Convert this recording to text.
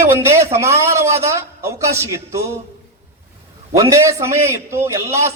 ಒಂದೇ ಸಮಾನವಾದ ಅವಕಾಶ ಇತ್ತು, ಒಂದೇ ಸಮಯ ಇತ್ತು, ಎಲ್ಲಾ.